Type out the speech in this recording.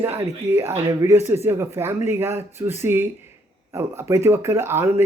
ఆయన వీడియోస్ చూసి ఒక ఫ్యామిలీగా చూసి ప్రతి ఒక్కరు ఆనందించారు.